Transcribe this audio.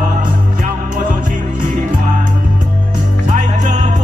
将我手轻轻挽，踩着。